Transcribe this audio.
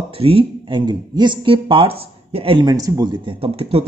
3 angle, ये इसके parts या एलिमेंट्स भी बोल देते हैं। तो हम कितने होते हैं?